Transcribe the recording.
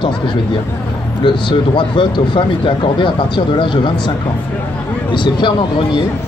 Ce que je vais dire. Ce droit de vote aux femmes était accordé à partir de l'âge de 25 ans. Et c'est Fernand Grenier,